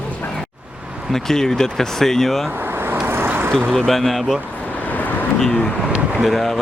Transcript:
На Київ йде така синіва, тут голубе небо і дерева.